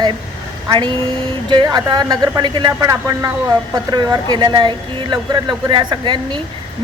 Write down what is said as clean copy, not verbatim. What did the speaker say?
साहेब आणि जे आता नगरपालिकेला पण आपण पत्रव्यवहार केलेला आहे की लवकरात लवकर या सगळ्यांनी.